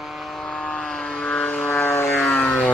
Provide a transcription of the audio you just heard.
(no speech)